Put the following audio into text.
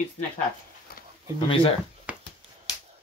It's the next patch. How many is there?